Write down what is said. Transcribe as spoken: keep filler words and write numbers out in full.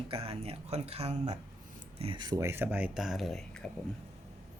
การเนี่ยค่อนข้างแบบ สวยสบายตาเลยครับผม